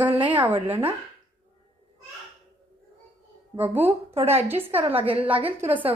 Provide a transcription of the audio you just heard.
नाही आवडलं ना बाबू? थोडं ॲडजस्ट करावं लागेल तुला.